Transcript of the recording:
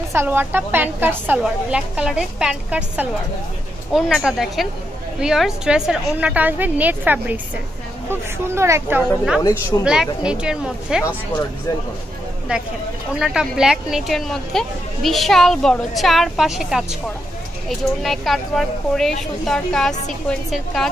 সালোয়ারটা প্যান্ট কাট সালোয়ার, ব্ল্যাক কালারের প্যান্ট কাট সালোয়ার। ওড়নাটা দেখেন ভিউয়ার্স, ড্রেসের ওড়নাটা আসবে নেট ফ্যাব্রিক্সের, খুব সুন্দর একটা ওড়না, ব্ল্যাক নেটের মধ্যে। দেখেন ওড়নাটা ব্ল্যাক নেটের মধ্যে বিশাল বড়, চারপাশে কাজ করা। এই যে ওড়নায় কাটওয়ার্ক করে সুতার কাজ, সিকোয়েন্সের কাজ।